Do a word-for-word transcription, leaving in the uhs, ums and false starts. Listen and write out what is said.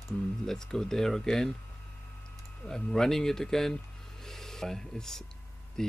Mm, let's go there again. I'm running it again. It's the